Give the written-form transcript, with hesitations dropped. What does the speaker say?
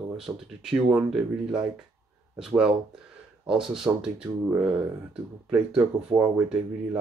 Something to chew on, they really like as well. Also something to play tug of war with, they really